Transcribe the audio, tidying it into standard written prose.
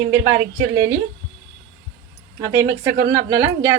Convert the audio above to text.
कोथिंबीर बारीक चिरलेली. आता हे मिक्स करून आपल्याला गॅस.